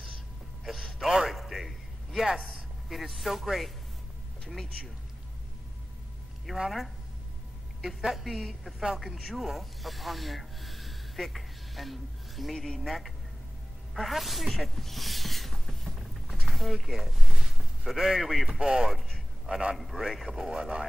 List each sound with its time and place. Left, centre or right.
0.7 s a sound: centre
1.0 s a sound: centre
2.5 s speech: centre
6.5 s speech: centre
7.8 s a woman's voice: centre
12.5 s speech: centre
13.9 s a sound: centre
16.7 s speech: centre
18.5 s speech: centre
19.8 s speech: centre